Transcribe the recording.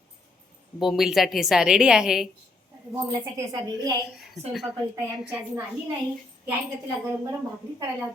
बोंबीलचा ठेसा ready आहे. बोंबलाचा ठेसा ready आहे. स्वयंपाक ताई आमची अजून आली नाही. ती आली का तिला गरम गरम भाकरी करायला.